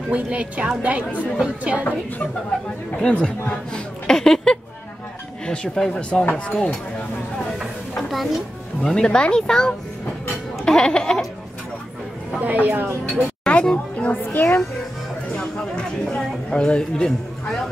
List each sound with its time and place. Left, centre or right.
0.1 s a woman's voice: right
3.0 s speech: centre
8.8 s speech: centre
12.3 s a woman's voice: right
13.1 s speech: centre; by 14.6 s left
15.3 s a sound: centre